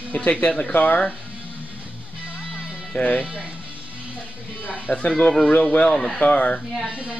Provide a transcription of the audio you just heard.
You take that in the car? Okay. That's going to go over real well in the car. Yeah, because I'm